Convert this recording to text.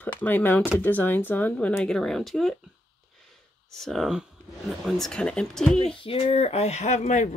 put my mounted designs on when I get around to it. So that one's kind of empty. Here I have my